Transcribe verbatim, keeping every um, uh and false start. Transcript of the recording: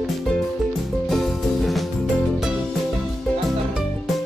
Cutter.